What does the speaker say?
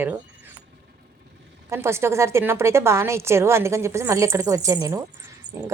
కానీ ఫస్ట్ ఒకసారి తిన్నప్పుడైతే బాగానే ఇచ్చారు. అందుకని చెప్పేసి మళ్ళీ ఇక్కడికి వచ్చాను నేను. ఇంకా.